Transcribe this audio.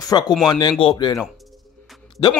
Frock woman then go up there now. Them